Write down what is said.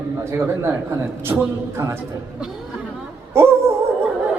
제가 맨날 하는 촌 강아지들.